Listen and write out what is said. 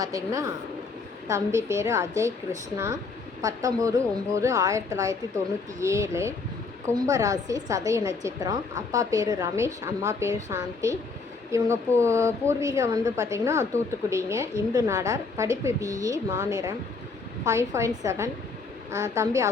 பார்த்திங்கன்னா தம்பி பேர் அஜய் கிருஷ்ணா, 19/9/1997, கும்பராசி, சதய நட்சத்திரம். அப்பா பேர் ரமேஷ், அம்மா பேர் சாந்தி. இவங்க பூர்வீகம் வந்து பார்த்திங்கன்னா தூத்துக்குடிங்க. இந்து நாடார். படிப்பு பிஇ, மாநிறம் 5.7. தம்பி.